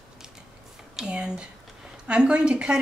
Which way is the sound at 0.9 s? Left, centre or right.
Centre.